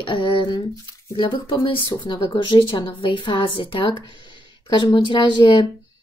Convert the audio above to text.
nowych pomysłów, nowego życia, nowej fazy, tak? W każdym bądź razie.